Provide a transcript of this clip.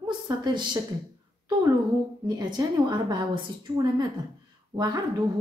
مستطيل الشكل، طوله 264 متر وعرضه.